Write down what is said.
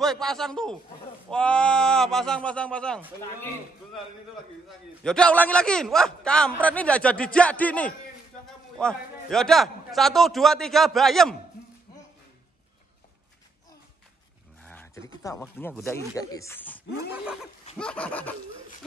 Woi, pasang tuh. Wah, pasang, pasang, pasang. Ya udah, ulangi lagi. Wah, kampret nih tidak jadi-jadi nih. Wah, ya udah, 1 2 3 bayem. Nah, jadi kita waktunya godain, guys.